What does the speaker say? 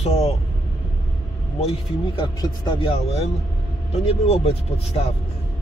Co w moich filmikach przedstawiałem, to nie było bezpodstawne.